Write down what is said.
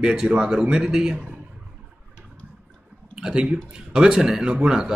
બે જીરો આગળ ઉમેરી દઈએ. આ થઈ ગયું. હવે છે ને એનો ગુણાકાર.